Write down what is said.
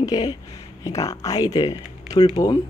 게 그러니까 아이들 돌봄.